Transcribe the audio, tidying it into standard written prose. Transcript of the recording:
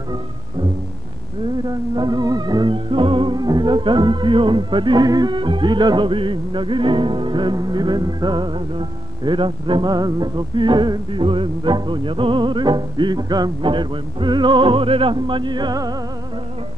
Eran la luz del sol y la canción feliz y la llovizna gris en mi ventana. Eras remanso fiel y duende soñador y caminero en flor eras mañana.